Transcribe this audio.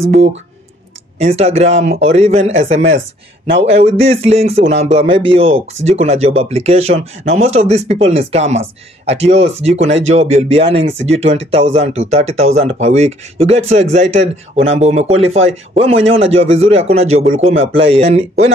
Facebook, Instagram or even SMS. Now with these links unaambiwa maybe, oh, sijui kuna job application. Now most of these people ni scammers. Ati, oh, sijui kuna hii job, you'll be earning sijui 20,000 to 30,000 per week. You get so excited, unaambiwa umequalify. We mwenyewe unajua vizuri hakuna job ulikuwa umeapply. And when